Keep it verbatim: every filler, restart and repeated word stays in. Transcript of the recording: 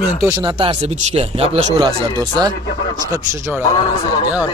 O'sha notariusga bitishga gaplashaverasizlar, do'stlar. Chiqib tushish joylari sizlarga.